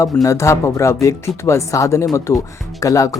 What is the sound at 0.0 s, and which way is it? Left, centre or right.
Speech, left.